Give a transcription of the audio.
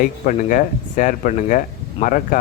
Like பண்ணுங்கள், share பண்ணுங்கள், மறக்காம.